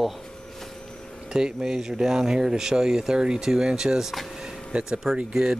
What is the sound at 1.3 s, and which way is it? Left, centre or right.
Speech, centre.